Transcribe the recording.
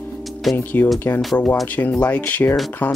Thank you again for watching. Like, share, comment.